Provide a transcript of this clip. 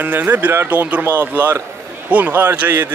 Kendilerine birer dondurma aldılar. Hunharca yedi.